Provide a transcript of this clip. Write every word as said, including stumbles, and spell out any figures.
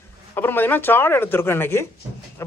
அப்புறம் பார்த்தீங்கன்னா சாடை எடுத்திருக்கோம் இன்றைக்கி.